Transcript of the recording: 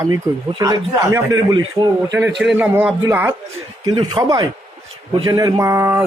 আমি কই হোসেনের, আমি আপনার বলি, হোসেনের ছেলের নাম আব্দুল আহাদ, কিন্তু সবাই হোসেনের মা,